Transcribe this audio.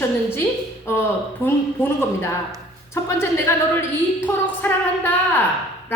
주셨는지 보는 겁니다. 첫 번째, 내가 너를 이토록 사랑한다.